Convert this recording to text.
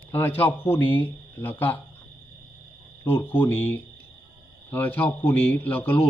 ถ้าเราชอบคู่นี้เราก็ รูดคู่นี้ ถ้าเราชอบคู่นี้เราก็รูด